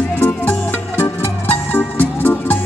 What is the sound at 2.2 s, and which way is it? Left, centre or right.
Music, left.